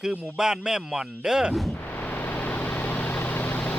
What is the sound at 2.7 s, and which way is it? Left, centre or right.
Vehicle, left.